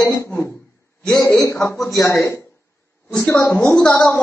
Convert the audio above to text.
Move, ये एक हमको दिया है। उसके बाद मूव दादा।